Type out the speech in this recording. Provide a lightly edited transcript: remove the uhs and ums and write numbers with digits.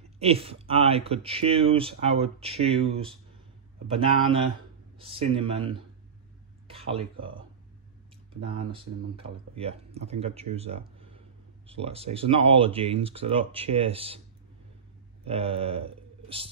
If I could choose, I would choose a banana cinnamon calico. Banana cinnamon calico. Yeah, I think I'd choose that. So let's see. So not all the jeans, because I don't chase.